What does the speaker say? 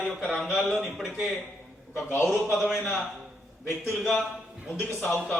యొక్క రంగాల్లో ఇప్పటికే ఒక గౌరవప్రదమైన వ్యక్తులుగా ముందుకు సాగుతా.